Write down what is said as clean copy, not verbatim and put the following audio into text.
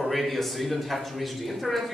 Radio, so you don't have to reach the internet.